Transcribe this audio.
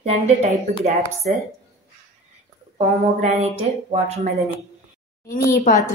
രണ്ട് type grapes, pomegranate, വാട്ടർമെലന്. ഇനി ഈ പാത്രം.